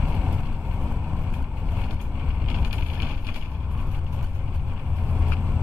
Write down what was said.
(no speech)